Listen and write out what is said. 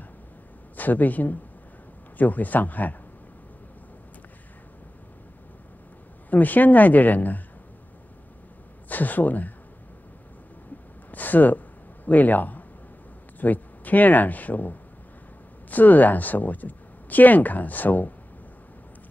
慈悲心就会伤害了。那么现在的人呢，吃素呢，是为了所谓天然食物、自然食物、就健康食物。